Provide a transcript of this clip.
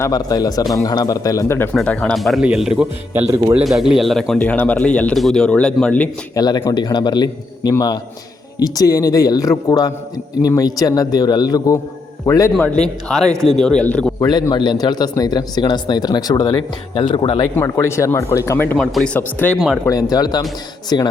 ಬರ್ತಾ ಇಲ್ಲ ಸರ್, ನಮ್ಗೆ ಹಣ ಬರ್ತಾ ಇಲ್ಲ ಅಂತ. ಡೆಫಿನೆಟಾಗಿ ಹಣ ಬರಲಿ ಎಲ್ರಿಗೂ, ಎಲ್ರಿಗೂ ಒಳ್ಳೇದಾಗಲಿ, ಎಲ್ಲರ ಅಕೌಂಟಿಗೆ ಹಣ ಬರಲಿ, ಎಲ್ರಿಗೂ ದೇವರು ಒಳ್ಳೇದು ಮಾಡಲಿ, ಎಲ್ಲರ ಅಕೌಂಟಿಗೆ ಹಣ ಬರಲಿ. ನಿಮ್ಮ ಇಚ್ಛೆ ಏನಿದೆ ಎಲ್ಲರೂ ಕೂಡ ನಿಮ್ಮ ಇಚ್ಛೆಯನ್ನು ದೇವರು ಎಲ್ರಿಗೂ ಒಳ್ಳೇದು ಮಾಡಲಿ, ಹಾರೈಸಲಿ, ದೇವರು ಎಲ್ರಿಗೂ ಒಳ್ಳೇದು ಮಾಡಲಿ ಅಂತ ಹೇಳ್ತಾ ಸ್ನೇಹಿತರೆ, ಸಿಗೋಣ ಸ್ನೇಹಿತರೆ ನೆಕ್ಸ್ಟ್ ವಿಡಿಯೋದಲ್ಲಿ. ಎಲ್ಲರೂ ಕೂಡ ಲೈಕ್ ಮಾಡ್ಕೊಳ್ಳಿ, ಶೇರ್ ಮಾಡ್ಕೊಳ್ಳಿ, ಕಮೆಂಟ್ ಮಾಡ್ಕೊಳ್ಳಿ, ಸಬ್ಸ್ಕ್ರೈಬ್ ಮಾಡ್ಕೊಳ್ಳಿ ಅಂತ ಹೇಳ್ತಾ ಸಿಗೋಣ.